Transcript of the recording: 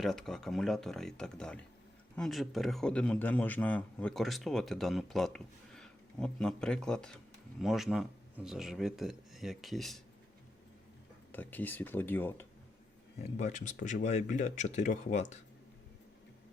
Зарядка акумулятора і так далі. Отже, переходимо, де можна використовувати дану плату. От, наприклад, можна заживити якийсь такий світлодіод. Як бачимо, споживає біля 4 Вт.